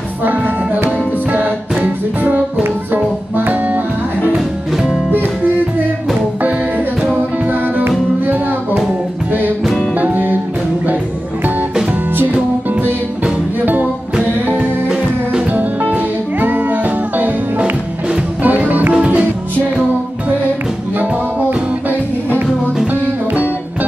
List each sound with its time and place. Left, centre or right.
0.2 s music: right
5.1 s music: right
7.1 s music: right
9.9 s music: right
14.4 s music: right
15.5 s music: right
21.4 s music: right